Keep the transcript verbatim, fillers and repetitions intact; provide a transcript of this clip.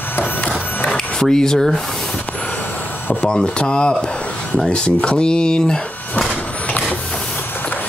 Freezer up on the top, nice and clean.